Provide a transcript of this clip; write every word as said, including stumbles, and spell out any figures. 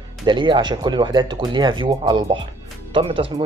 ده ليه؟ عشان كل الوحدات تكون ليها view على البحر. تم تصميم.